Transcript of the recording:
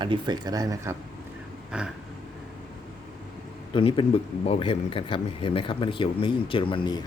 Artifact ก็ได้นะครับ ตัวนี้เป็นหมึก ballpoint เหมือนกันครับ เห็นไหมครับ มันเขียนว่า Made in Germany.